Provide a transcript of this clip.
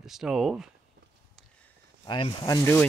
The stove. I'm undoing.